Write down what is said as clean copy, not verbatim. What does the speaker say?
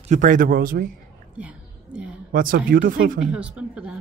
You pray the rosary? Yeah. What's so beautiful for my husband for that.